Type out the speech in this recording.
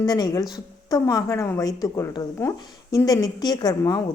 சிந்தனைகள் சுத்தமாக நம்ம வைத்து கொள்கிறதுக்கும் இந்த நித்திய கர்மா.